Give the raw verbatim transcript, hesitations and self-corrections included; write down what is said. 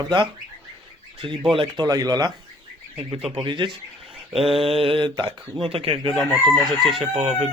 Prawda? Czyli Bolek, Tola i Lola, jakby to powiedzieć. Eee, tak, no tak jak wiadomo, to możecie się powyglądać.